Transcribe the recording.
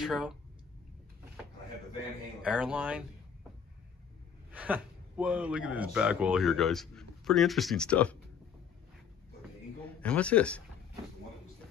Metro Airline. Whoa, look at this back wall here, guys. Pretty interesting stuff. And what's this?